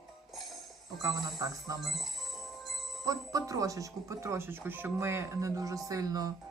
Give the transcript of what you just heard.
Поки вона так з нами. Потрошечку, потрошечку, щоб ми не дуже сильно.